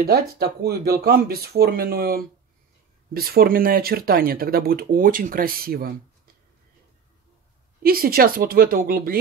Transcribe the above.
Дать такую белкам бесформенное очертание. Тогда будет очень красиво. И сейчас вот в это углубление.